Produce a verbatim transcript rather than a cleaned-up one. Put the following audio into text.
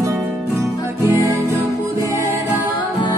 A quien yo pudiera amar.